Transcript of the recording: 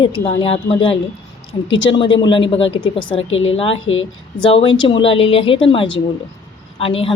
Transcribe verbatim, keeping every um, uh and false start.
घेतला आणि आतमध्ये आले आणि किचनमध्ये मुलांनी बघा किती पसारा केलेला आहे. जाऊबाईंची मुलं आलेली आहेत आणि माझी मुलं आणि हा.